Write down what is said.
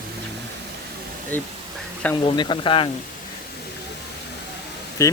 ไอ้ ช่างบูมนี่ค่อนข้าง